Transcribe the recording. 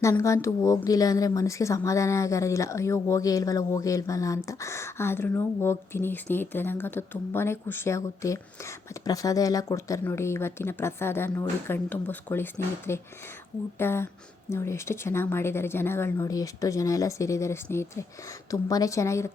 ನನಗಂತೂ ಹೋಗಲಿಲ್ಲ ಅಂದರೆ ಮನಸ್ಸಿಗೆ ಸಮಾಧಾನ ಆಗಿರೋದಿಲ್ಲ. ಅಯ್ಯೋ ಹೋಗೇ ಇಲ್ವಲ್ಲ, ಹೋಗೇ ಇಲ್ವಲ್ಲ ಅಂತ. ಆದ್ರೂ ಹೋಗ್ತೀನಿ ಸ್ನೇಹಿತರೆ. ನನಗಂತೂ ತುಂಬಾ ಖುಷಿಯಾಗುತ್ತೆ. ಮತ್ತು ಪ್ರಸಾದ ಎಲ್ಲ ಕೊಡ್ತಾರೆ ನೋಡಿ. ಇವತ್ತಿನ ಪ್ರಸಾದ ನೋಡಿ ಕಣ್ಣು ತುಂಬಿಸ್ಕೊಳ್ಳಿ ಸ್ನೇಹಿತರೆ. ಊಟ ನೋಡಿ ಎಷ್ಟು ಚೆನ್ನಾಗಿ ಮಾಡಿದ್ದಾರೆ. ಜನಗಳು ನೋಡಿ ಎಷ್ಟು ಜನ ಎಲ್ಲ ಸೇರಿದ್ದಾರೆ ಸ್ನೇಹಿತರೆ. ತುಂಬಾ ಚೆನ್ನಾಗಿರುತ್ತೆ.